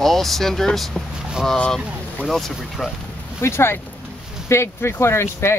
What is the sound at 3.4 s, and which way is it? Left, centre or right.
Speech, left.